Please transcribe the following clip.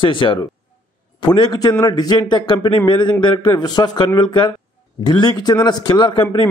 చేశారు. పుణేకు చెందిన design tech company managing director Vishwas Khanvilkar, ఢిల్లీకి చెందిన స్కిల్లర్ కంపెనీ